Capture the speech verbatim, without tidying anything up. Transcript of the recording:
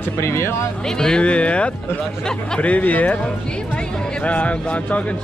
Привет. Привет. Привет. Uh, I'm, I'm talking.